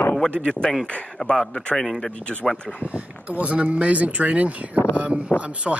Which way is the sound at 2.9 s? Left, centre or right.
Right.